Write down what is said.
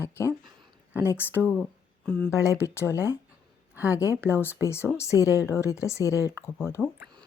Next ಬಳೆ ಬಿಚ್ಚೋಲೆ, ಹಾಗೆ blouse piece, ಸೀರೆ ಇಡೋರಿದ್ರೆ ಸೀರೆ ಇಟ್ಕೋಬೋದು.